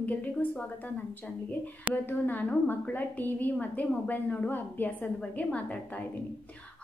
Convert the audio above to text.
ನಿಮಗೆಲ್ರಿಗೂ ಸ್ವಾಗತ ನನ್ನ ಚಾನಲ್ಗೆ. ಇವತ್ತು ನಾನು ಮಕ್ಕಳ TV ಮತ್ತು ಮೊಬೈಲ್ ನೋಡುವ ಅಭ್ಯಾಸದ ಬಗ್ಗೆ ಮಾತಾಡ್ತಾ ಇದ್ದೀನಿ.